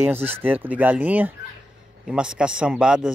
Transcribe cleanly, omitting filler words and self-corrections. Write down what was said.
Tem os estercos de galinha e umas caçambadas